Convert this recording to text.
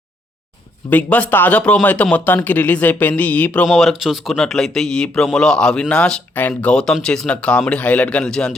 Big boss తాజా promo అయితే మొత్తానికి రిలీజ్ అయిపోయింది. ఈ ప్రోమో వరకు చూసుకున్నట్లయితే ఈ ప్రోమోలో అవినాష్ అండ్ గౌతమ్ చేసిన కామెడీ హైలైట్గా నిలిచిందని.